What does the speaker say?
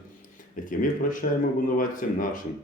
як і ми прощаємо винуватцям нашим.